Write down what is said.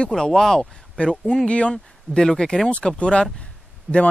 Wow, pero un guion de lo que queremos capturar de